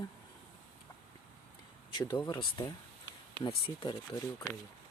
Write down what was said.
Чудово росте на всій території України.